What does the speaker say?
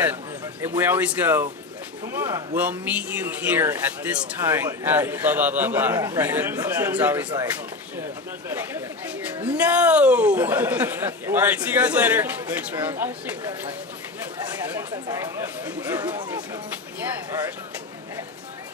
We always go, we'll meet you here at this time at blah, blah, blah, blah. Right. It's always like, no! All right, see you guys later. Thanks, man. Oh, shoot. Oh my gosh, I'm so sorry. Yeah. All right.